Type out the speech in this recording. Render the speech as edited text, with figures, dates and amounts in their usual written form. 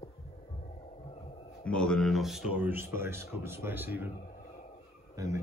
More than enough storage space, cupboard space even. In the